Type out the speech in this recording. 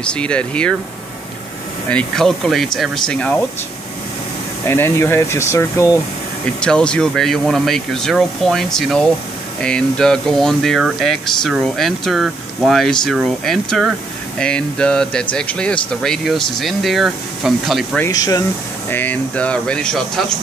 You see that here, and it calculates everything out. And then you have your circle. It tells you where you want to make your 0 points, you know, and go on there, X0 enter, Y0 enter, and that's actually it. The radius is in there from calibration, and Renishaw touch.